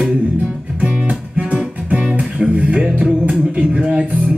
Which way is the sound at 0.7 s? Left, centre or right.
Right.